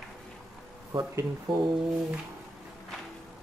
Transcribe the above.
Code info.